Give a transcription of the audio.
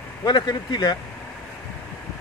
ولكن ابتلاء.